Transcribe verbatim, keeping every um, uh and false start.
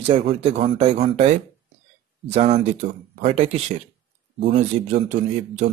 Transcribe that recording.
ঘড়িতে ঘণ্টায় ঘণ্টায় জানান দিত। ভয়টা কিসের? বুনো জীবজন্তু।